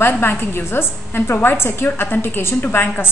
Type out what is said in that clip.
Mobile banking users and provide secure authentication to bank customers.